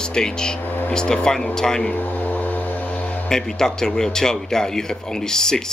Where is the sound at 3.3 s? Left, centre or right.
Centre.